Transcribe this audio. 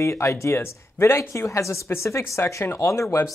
Ideas. vidIQ has a specific section on their website.